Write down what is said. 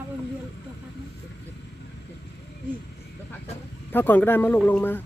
พักก่อนก็ได้มาลูกลงมา